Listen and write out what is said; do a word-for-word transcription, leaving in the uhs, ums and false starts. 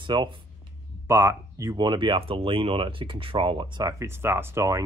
Itself, but you want to be able to lean on it to control it. So if it starts dying